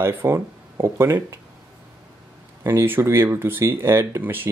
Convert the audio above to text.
iPhone, open it, and you should be able to see add machine.